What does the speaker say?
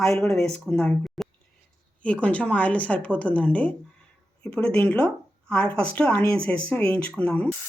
Oil కూడా వేసుకుందాం. ఇప్పుడు ఈ కొంచెం ఆయిల్ సరిపోతుందండి. ఇప్పుడు దీంట్లో ఫస్ట్ ఆనియన్స్ వేసి వేయించుకుందాము.